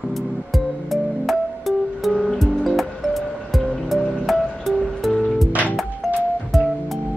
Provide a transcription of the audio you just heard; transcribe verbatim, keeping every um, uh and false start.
(no speech)